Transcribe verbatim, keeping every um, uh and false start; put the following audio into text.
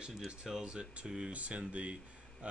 Just tells it to send the